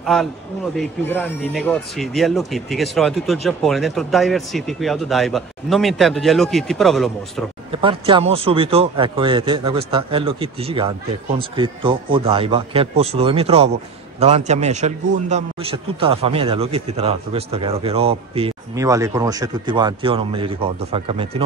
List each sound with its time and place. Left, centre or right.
0.0 s a man's voice: centre
7.7 s a man's voice: centre